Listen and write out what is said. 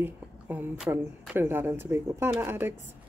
From Trinidad and Tobago Planner Addicts.